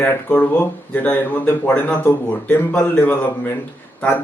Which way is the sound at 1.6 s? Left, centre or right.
Centre.